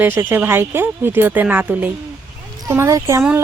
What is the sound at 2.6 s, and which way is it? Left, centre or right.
Speech, right.